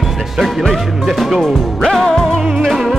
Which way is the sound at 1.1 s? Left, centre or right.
Centre.